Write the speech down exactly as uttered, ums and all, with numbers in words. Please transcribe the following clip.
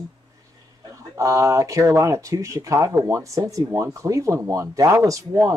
Uh, Carolina two, Chicago one, Cincy one, Cleveland one, Dallas one.